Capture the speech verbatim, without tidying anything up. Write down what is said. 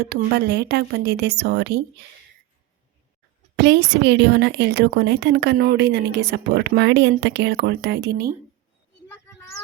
ತುಂಬ ಲೇಟಾಗಿ ಬಂದಿದೆ, ಸಾರಿ. ಪ್ಲೀಸ್ ವಿಡಿಯೋನ ಎಲ್ಲರೂ ಕೊನೆ ತನಕ ನೋಡಿ ನನಗೆ ಸಪೋರ್ಟ್ ಮಾಡಿ ಅಂತ ಕೇಳ್ಕೊಳ್ತಾ ಇದ್ದೀನಿ.